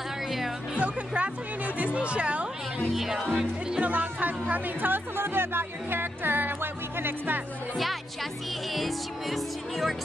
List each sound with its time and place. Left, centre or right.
0.7 s speech: right
2.9 s music: centre
3.3 s speech: centre
3.8 s speech: right
7.7 s music: centre